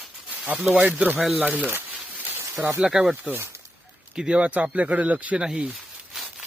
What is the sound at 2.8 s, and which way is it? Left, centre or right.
Speech, centre.